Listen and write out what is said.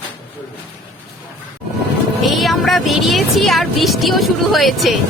এই আমরা বেরিয়েছি আর বৃষ্টিও শুরু হয়েছে।